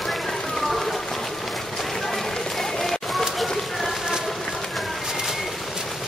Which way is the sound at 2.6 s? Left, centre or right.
Centre.